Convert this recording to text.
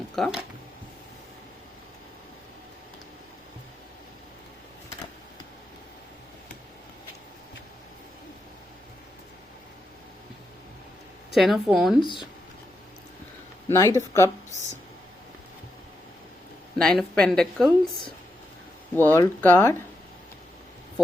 നോക്കാം. Ten of Wands, Knight of Cups, Nine of Pentacles, World card.